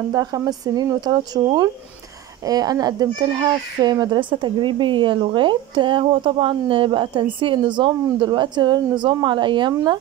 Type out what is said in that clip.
عندها 5 سنين و3 شهور. أنا قدمت لها في مدرسة تجريبي لغات. هو طبعا بقى تنسيق نظام دلوقتي غير النظام على أيامنا.